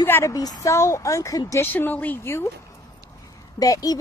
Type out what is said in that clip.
You got to be so unconditionally you that even